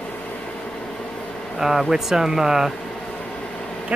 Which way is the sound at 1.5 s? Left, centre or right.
Centre.